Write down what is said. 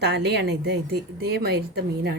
തലയാണ് ഇത്. ഇതേമാതിരത്തെ മീനാണ്.